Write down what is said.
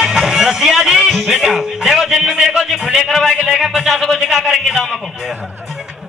रसिया जी बेटा देखो जिन देखो जी खुले करवा के ले गए 50 को जिका करेंगे दाम को।